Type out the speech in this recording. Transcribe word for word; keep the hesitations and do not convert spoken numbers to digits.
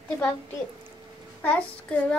Det er bare fordi, først skyller.